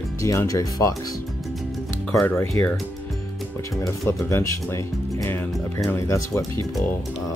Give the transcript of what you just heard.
De'Aaron Fox card right here, which I'm going to flip eventually, and apparently that's what people